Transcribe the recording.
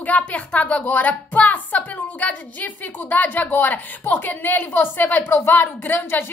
Lugar apertado agora, passa pelo lugar de dificuldade agora, porque nele você vai provar o grande agir.